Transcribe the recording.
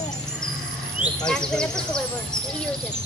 এক জায়গাতে সবাই বসে। এই ওইটা।